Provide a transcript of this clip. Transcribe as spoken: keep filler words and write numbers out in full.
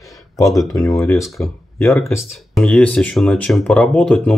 Падает у него резко яркость. Есть еще над чем поработать, но